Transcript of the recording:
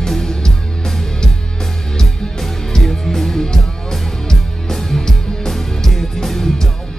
If you don't.